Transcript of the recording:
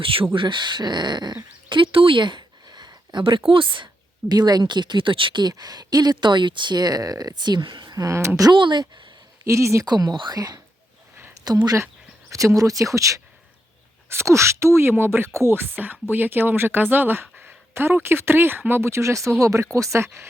Чук же ж квітує абрикос, біленькі квіточки, і літають ці бджоли і різні комахи. То, може, в цьому році хоч скуштуємо абрикоса, бо, як я вам вже казала, та років 3, мабуть, уже свого абрикоса.